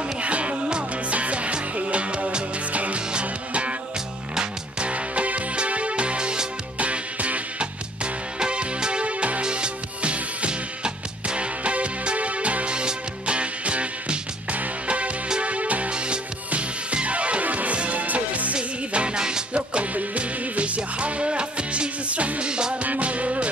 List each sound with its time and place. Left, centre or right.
0.2 s music: right
18.6 s music: right
22.8 s music: right